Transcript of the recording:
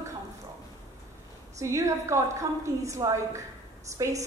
Come from. So you have got companies like SpaceX.